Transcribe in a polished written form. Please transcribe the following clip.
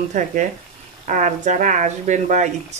থাকে। আর যারা আসবেন বা ইচ্ছে।